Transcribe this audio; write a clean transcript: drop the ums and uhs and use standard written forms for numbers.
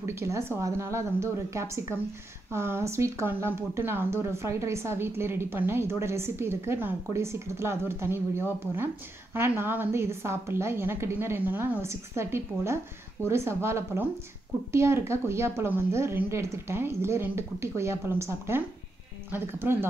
பிடிக்கல. ஸோ அதனால் அதை வந்து ஒரு கேப்சிகம், ஸ்வீட் கார்ன்லாம் போட்டு நான் வந்து ஒரு ஃப்ரைட் ரைஸாக வீட்டிலே ரெடி பண்ணேன். இதோட ரெசிபி இருக்குது, நான் கூடிய சீக்கிரத்தில் அது ஒரு தனி வீடியோவாக போகிறேன். ஆனால் நான் வந்து இது சாப்பிடல. எனக்கு டின்னர் என்னென்னா, நான் 6:30 போல் ஒரு செவ்வாழைப்பழம், குட்டியாக இருக்க கொய்யாப்பழம் வந்து 2 எடுத்துக்கிட்டேன். இதிலே 2 குட்டி கொய்யாப்பழம் சாப்பிட்டேன். அதுக்கப்புறம் இந்த